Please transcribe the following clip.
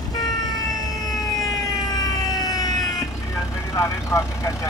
Și ați venit la rând cu aplicația.